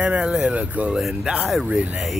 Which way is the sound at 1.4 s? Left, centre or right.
Centre.